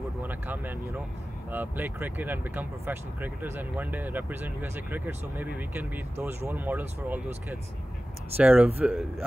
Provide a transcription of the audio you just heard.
Would want to come and, you know, play cricket and become professional cricketers and one day represent USA cricket. So maybe we can be those role models for all those kids. Saurabh,